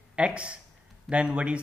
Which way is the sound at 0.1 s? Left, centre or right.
Right.